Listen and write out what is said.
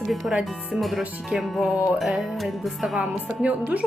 Sobie poradzić z tym odrościkiem, bo dostawałam ostatnio dużo.